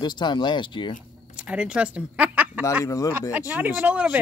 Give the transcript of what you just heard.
This time last year, I didn't trust him. Not even a little bit. Not even a little bit.